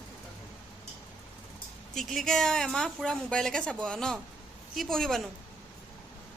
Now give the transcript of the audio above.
টিকলিকে আৰু এমাহ পূৰা মোবাইলকে চাব আৰু ন? কি পঢ়িবানো?